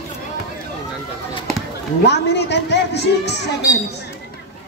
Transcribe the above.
1 minute and 36 seconds.